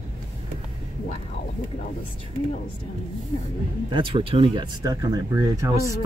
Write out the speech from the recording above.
Wow, look at all those trails down in there. That's where Tony got stuck on that bridge. I was